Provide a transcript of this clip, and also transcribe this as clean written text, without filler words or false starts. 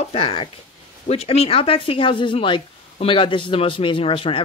Outback, which, I mean, Outback Steakhouse isn't like, oh my God, this is the most amazing restaurant ever.